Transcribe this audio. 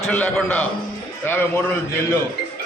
లేకుండా 53 రోజులు జైల్లో.